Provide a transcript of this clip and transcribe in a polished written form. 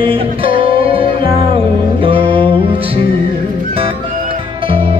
波浪有情。